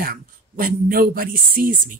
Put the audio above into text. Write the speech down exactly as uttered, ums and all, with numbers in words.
When nobody sees me.